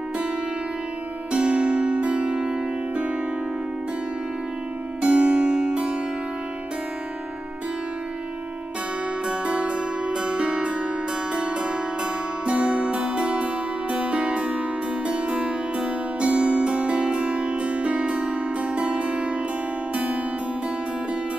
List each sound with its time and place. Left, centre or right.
1.3 s music: right
5.0 s music: right
9.3 s music: right